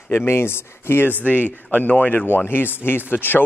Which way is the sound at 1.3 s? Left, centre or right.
Right.